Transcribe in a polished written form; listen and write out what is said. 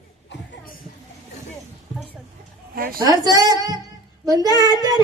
હર્ષદ. બંદા હાજર.